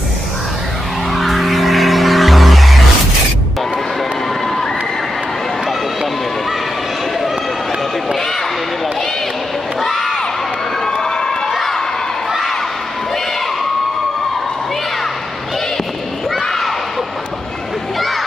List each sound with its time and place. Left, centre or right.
1.1 s music: centre
9.8 s crowd: centre
10.9 s cheering: left
16.3 s a sound: centre